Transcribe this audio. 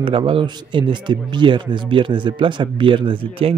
Grabados en este viernes, viernes de plaza, viernes de tianguis.